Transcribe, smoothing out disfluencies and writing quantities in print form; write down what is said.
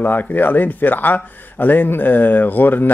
ئەکرێ ئەڵێن فرعە، ئەڵێن. غۆر.